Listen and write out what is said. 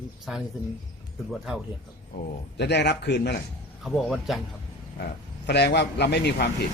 สถานีตำรวจท่าอุเทนครับ โอ้จะได้รับคืนเมื่อไหร่ เขาบอกวันจันทร์ครับ แสดงว่าเราไม่มีความผิด